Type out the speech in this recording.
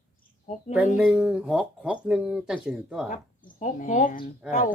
61 เป็น1661จังซี่ตัว กับ66 แม่น เออ